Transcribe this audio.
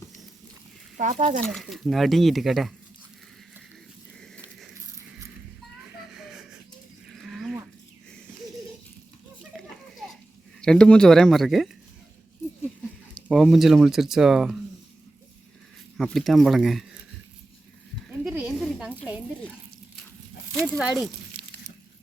பாப்பா கண்ணுக்குட்டி. நடுங்கிட்டு கடை. ஆமாம். ரெண்டு மூஞ்சி ஒரே மாதிரி இருக்கு. ஓ மூஞ்சில் முழிச்சிருச்சோ? அப்படித்தான் போலங்க. எந்திரி எந்திரி தங்கல எந்திரி. எந்திரிச்சு வாடி.